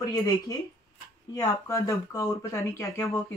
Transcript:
और ये देखिए, ये आपका दबका और पता नहीं क्या क्या वर्क।